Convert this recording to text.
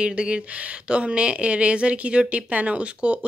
इर्द गिर्द। तो हमने रेज़र की जो टिप है ना उसको।